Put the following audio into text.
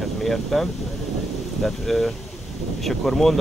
Mértem. Tehát, és akkor mondom,